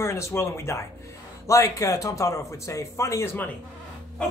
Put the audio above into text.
In this world and we die. Like Tom Todoroff would say, funny is money.